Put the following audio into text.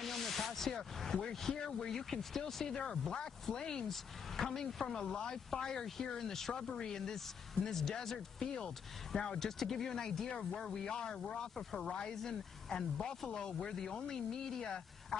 Daniel, Natassia, we're here where you can still see there are black flames coming from a live fire here in the shrubbery in this desert field. Now, just to give you an idea of where we are, we're off of Horizon and Buffalo. We're the only media